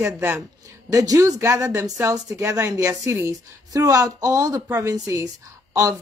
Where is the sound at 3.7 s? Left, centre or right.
Right.